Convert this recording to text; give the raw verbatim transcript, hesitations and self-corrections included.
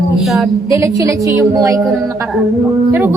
Sa diletso-letso yung buhay ko nung nakaraan. Pero